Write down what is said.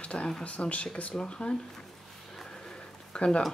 Da einfach so ein schickes Loch rein. Könnt ihr auch